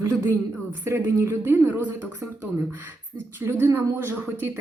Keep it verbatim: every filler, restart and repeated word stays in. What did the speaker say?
Людин, всередині людини розвиток симптомів. Людина може хотіти.